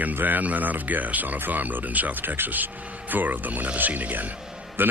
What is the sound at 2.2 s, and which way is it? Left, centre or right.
Speech, right.